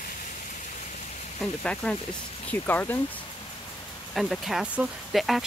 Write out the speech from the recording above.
In the background is Kew Gardens and the castle.